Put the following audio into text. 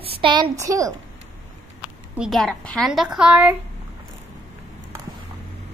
Stand 2. We got a panda car.